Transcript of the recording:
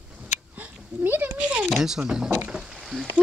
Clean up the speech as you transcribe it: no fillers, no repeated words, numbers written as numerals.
Miren, miren. Eso, nena.